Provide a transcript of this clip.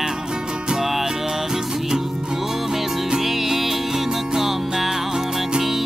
A part of the scene, oh misery in the come down. I came.